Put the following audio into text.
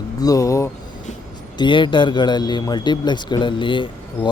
ಮೊದಲು ಥಿಯೇಟರ್ಗಳಲ್ಲಿ, ಮಲ್ಟಿಪ್ಲೆಕ್ಸ್ಗಳಲ್ಲಿ.